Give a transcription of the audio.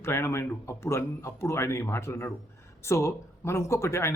ప్రయాణమైండు. అప్పుడు ఆయన ఈ మాటలు అన్నాడు. సో మనం ఇంకొకటి ఆయన.